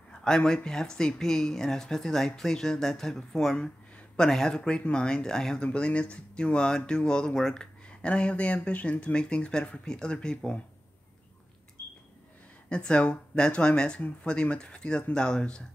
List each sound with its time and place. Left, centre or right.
0.1 s speech: centre
12.6 s speech: centre